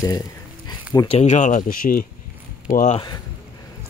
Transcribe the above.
Một chân ra là thìว่า.